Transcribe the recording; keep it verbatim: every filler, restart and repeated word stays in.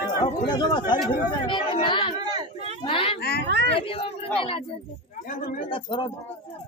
छोरा।